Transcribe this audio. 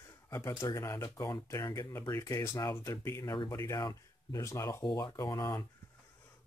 I bet they're going to end up going up there and getting the briefcase now that they're beating everybody down. There's not a whole lot going on.